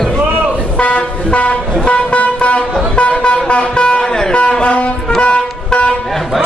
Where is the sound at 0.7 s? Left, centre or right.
Left.